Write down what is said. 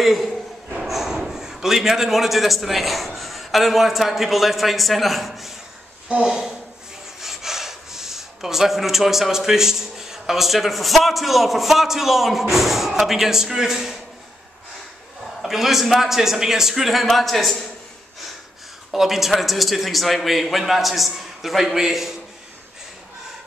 Believe me, I didn't want to do this tonight. I didn't want to attack people left, right and centre. But I was left with no choice. I was pushed. I was driven for far too long, for far too long. I've been getting screwed. I've been losing matches. I've been getting screwed out of matches. All I've been trying to do is do things the right way, win matches the right way.